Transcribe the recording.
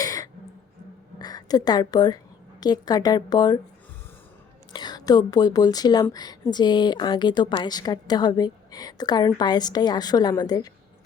তো তারপর কেক কাটার পর তো বলছিলাম যে আগে তো পায়েস কাটতে হবে, তো কারণ পায়েসটাই আসল আমাদের।